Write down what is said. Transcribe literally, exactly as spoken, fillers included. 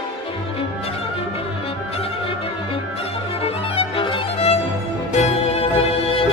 (no speech)